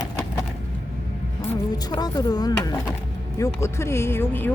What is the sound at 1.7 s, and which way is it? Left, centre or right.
Speech, centre.